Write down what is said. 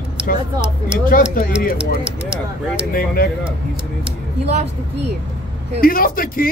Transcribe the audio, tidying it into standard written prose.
That's off the road right You trust the idiot one. Yeah, Braden fucked Named Nick. it up. He's an idiot. He lost the key. He lost the key?